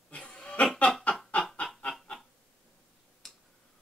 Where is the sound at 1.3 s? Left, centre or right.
Left.